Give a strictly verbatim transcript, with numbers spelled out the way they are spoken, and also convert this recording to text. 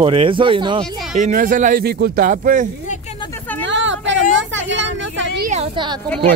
Por eso, y no, y no esa es la dificultad, pues. Es que no te sabía. No, pero no sabía, no sabía, o sea, como...